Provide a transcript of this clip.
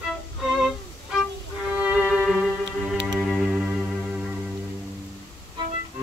(no speech)